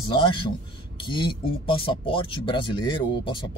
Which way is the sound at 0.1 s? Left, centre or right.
Left.